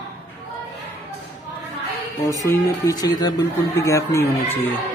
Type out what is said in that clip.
और सुई में पीछे की तरफ बिल्कुल भी गैप नहीं होना चाहिए।